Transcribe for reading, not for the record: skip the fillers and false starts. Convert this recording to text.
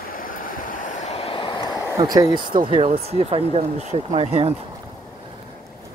Okay, he's still here. Let's see if I can get him to shake my hand.